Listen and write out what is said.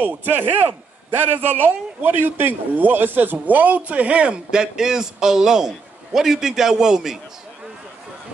To him that is alone. What do you think? It says, woe to him that is alone. What do you think that woe means?